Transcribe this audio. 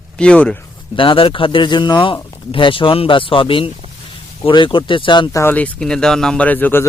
Pure দানাদার খাদ্যের জন্য ভেষণ বা সয়াবিন ক্রয় করতে চান তাহলে স্ক্রিনে দেওয়া নাম্বারে যোগাযোগ।